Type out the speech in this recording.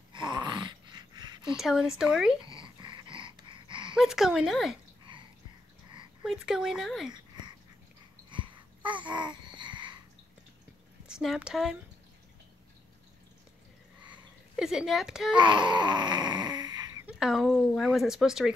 You telling a story? What's going on? What's going on? It's nap time? Is it nap time? Oh, I wasn't supposed to record.